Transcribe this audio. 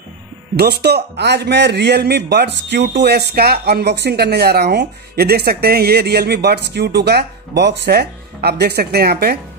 दोस्तों आज मैं Realme Buds Q2S का अनबॉक्सिंग करने जा रहा हूं। ये देख सकते हैं, ये Realme Buds Q2 का बॉक्स है, आप देख सकते हैं यहाँ पे।